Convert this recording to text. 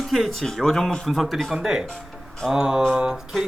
KTH 요 종목 분석 드릴 건데.